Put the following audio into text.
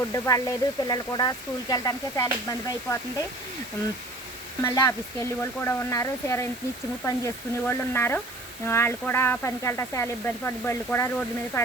Road పడలేదు. పిల్లలు కూడా స్కూల్కి వెళ్ళడానికి చాలా ఇబ్బంది అయిపోతుంది. మళ్ళీ ఆఫీస్కి వెళ్ళే వాళ్ళు కూడా ఉన్నారు. నిత్యము పని చేసుకునే వాళ్ళు ఉన్నారు. వాళ్ళు కూడా పనికి వెళ్ళడం చాలా ఇబ్బంది పడి బళ్ళు కూడా రోడ్డు మీద.